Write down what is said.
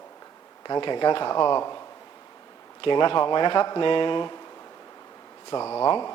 กางแขนกางขาออก เกร็งหน้าท้องไว้นะครับ 1 2